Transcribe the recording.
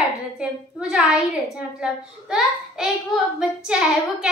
रहे थे, वो जा ही रहे थे मतलब। तो ना एक वो बच्चा है, वो।